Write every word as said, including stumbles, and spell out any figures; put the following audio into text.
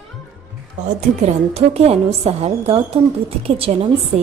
बौद्ध ग्रंथों के अनुसार गौतम बुद्ध के जन्म से।